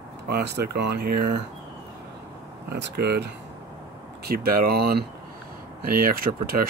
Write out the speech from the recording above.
Plastic on here. That's good. Keep that on. Any extra protection.